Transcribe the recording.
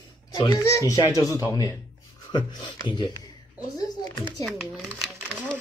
所以你现在就是童年，听见？我是说之前你们小时候。